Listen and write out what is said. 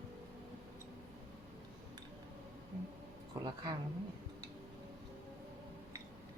คนละข้างแล้วมั้งเนี่ย